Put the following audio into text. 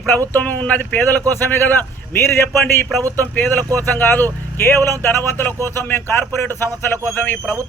ప్రభుత్వం ఉన్నది పేదల కోసమే కదా. మీరు చెప్పండి, ఈ ప్రభుత్వం పేదల కోసం కాదు, కేవలం ధనవంతుల కోసం, మేము కార్పొరేట్ సంస్థల కోసం ఈ ప్రభుత్వం.